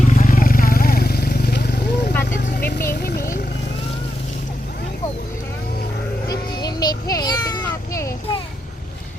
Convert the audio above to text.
Mas twb tsis me me thiab ne. Twb tsis me me thiab, twb loj thiab.